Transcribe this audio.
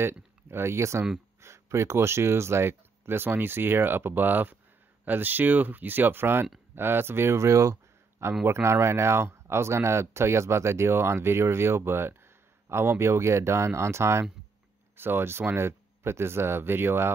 You get some pretty cool shoes like this one you see here up above. The shoe you see up front, that's a video review I'm working on right now. I was gonna tell you guys about that deal on video review, but I won't be able to get it done on time. So I just want to put this video out.